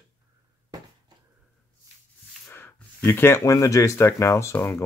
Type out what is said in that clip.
You can't win the Jace deck now, so I'm